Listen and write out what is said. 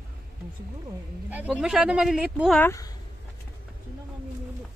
Oh, siguro. Huwag masyado maliliit, buha. Sino mamimili?